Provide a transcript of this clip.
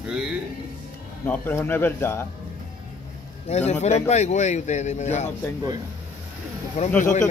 Sí. No, pero eso no es verdad. Se fueron para Higüey ustedes. Yo no tengo nada. Nosotros.